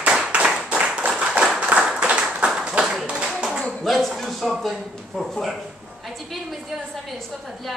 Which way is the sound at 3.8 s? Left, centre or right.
Centre.